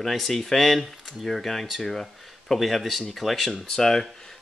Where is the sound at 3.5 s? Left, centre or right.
Centre.